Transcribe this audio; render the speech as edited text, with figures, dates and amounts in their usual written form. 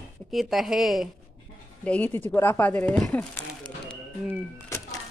Iki tehe. Ndek iki dijupuk Rafa jere.